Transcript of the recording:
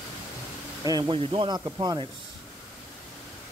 And when you're doing aquaponics,